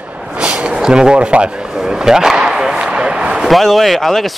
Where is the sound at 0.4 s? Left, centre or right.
Right.